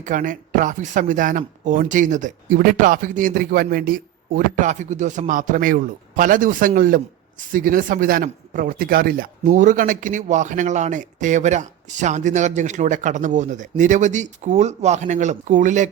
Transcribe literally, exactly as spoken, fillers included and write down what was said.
ാണ് ട്രാഫിക് സംവിധാനം ഓൺ ചെയ്യുന്നത്. ഇവിടെ ട്രാഫിക് നിയന്ത്രിക്കുവാൻ വേണ്ടി ഒരു ട്രാഫിക് ഉദ്യോഗസ്ഥൻ മാത്രമേ ഉള്ളൂ. പല ദിവസങ്ങളിലും സിഗ്നൽ സംവിധാനം പ്രവർത്തിക്കാറില്ല. നൂറുകണക്കിന് വാഹനങ്ങളാണ് തേവര ശാന്തിനഗർ ജംഗ്ഷനിലൂടെ കടന്നു പോകുന്നത്. നിരവധി സ്കൂൾ വാഹനങ്ങളും സ്കൂളിലേക്ക്.